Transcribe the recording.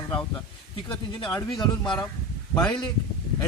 रावता, तिका तेंच्यांनी आडवी घालून मारप बायलेक.